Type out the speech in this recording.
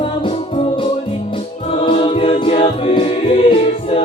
У полі, ангел з'явився.